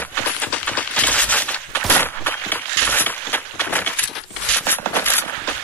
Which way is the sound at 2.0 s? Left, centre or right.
Left.